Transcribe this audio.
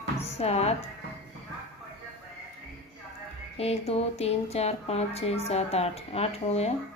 7, 1 2 3 4 5 6 7 8, 8 हो गया।